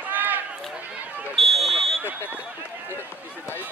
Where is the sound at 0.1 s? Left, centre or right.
Right.